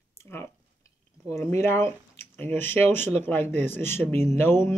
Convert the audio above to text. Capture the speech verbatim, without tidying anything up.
Pull the meat out, and your shell should look like this. It should be no